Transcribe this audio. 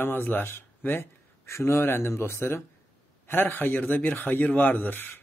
Yaramazlar. Ve şunu öğrendim dostlarım. Her hayırda bir hayır vardır.